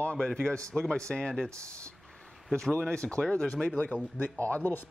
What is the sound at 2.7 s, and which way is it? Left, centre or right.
Speech, left.